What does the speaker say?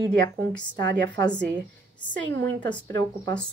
E a conquistar e a fazer, sem muitas preocupações.